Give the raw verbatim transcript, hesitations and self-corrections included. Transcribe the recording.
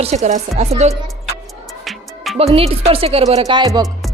स्पर्श कर असं असं दोन बघ, नीट स्पर्श कर बरं, काय बघ.